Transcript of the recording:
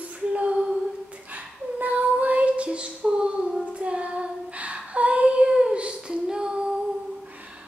Float, now I just fall down. I used to know.